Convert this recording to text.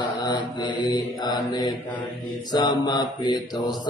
aṅgehi anekehi samappito